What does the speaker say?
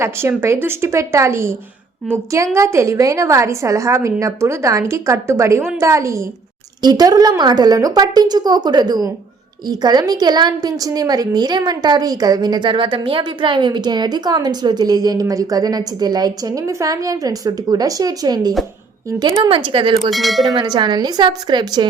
లక్ష్యంపై దృష్టి పెట్టాలి. ముఖ్యంగా తెలివైన వారి సలహా విన్నప్పుడు దానికి కట్టుబడి ఉండాలి. ఇతరుల మాటలను పట్టించుకోకూడదు. ఈ కథ మీకు ఎలా అనిపించింది? మరి మీరేమంటారు? ఈ కథ విన్న తర్వాత మీ అభిప్రాయం ఏమిటి అనేది కామెంట్స్లో తెలియజేయండి. మరియు కథ నచ్చితే లైక్ చేయండి, మీ family and friends తోటి కూడా షేర్ చేయండి. ఇంకెన్నో మంచి కథల కోసం ఇప్పుడే మన ఛానల్ని సబ్స్క్రైబ్ చేయండి.